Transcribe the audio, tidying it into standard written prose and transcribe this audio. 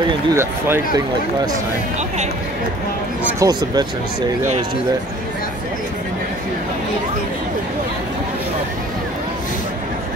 They're gonna do that flag thing like last time. Okay. It's close to Veterans Day. They always do that.